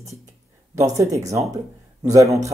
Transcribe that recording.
Dans cet exemple, nous allons